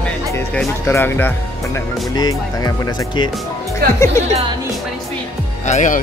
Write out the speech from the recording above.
Okay, sekarang ni kita orang dah penat main bowling, tangan pun dah sakit. Lah ni paling sweet. Ah, tengok.